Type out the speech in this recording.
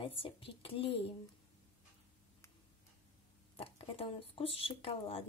Давайте приклеим. Так, это у нас вкус шоколада.